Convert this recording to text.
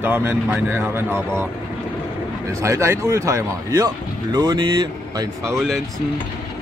Damen, meine Herren, aber ist halt ein Oldtimer. Hier, Loni, ein Faulenzen.